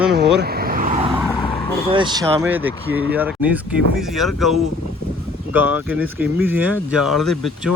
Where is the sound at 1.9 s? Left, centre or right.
Centre.